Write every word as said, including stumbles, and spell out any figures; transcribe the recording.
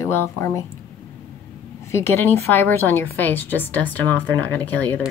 Well for me. If you get any fibers on your face, just dust them off. They're not gonna kill you. They're